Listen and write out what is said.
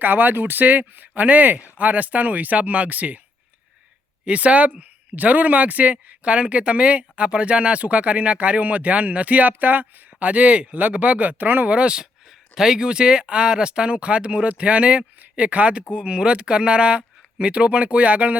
અવાજ ઉઠશે અને આ રસ્તાનો હિસાબ માગશે, હિસાબ જરૂર માગશે, કારણ કે તમે આ પ્રજાના સુખાકારીના કાર્યોમાં ધ્યાન નથી આપતા. આજે લગભગ 3 વર્ષ થઈ ગયું છે આ રસ્તાનું ખાતમુહૂર્ત થયાને. એ ખાતમુહૂર્ત કરનારા મિત્રો પણ કોઈ આગળ.